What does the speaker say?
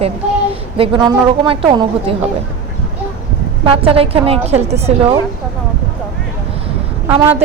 দেখবেন অন্যরকম একটা অনুভূতি হবে। বাচ্চারা এখানে খেলতেছিল। আমাদের।